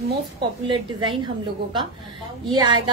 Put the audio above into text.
Most popular design हम लोगों का ये आएगा।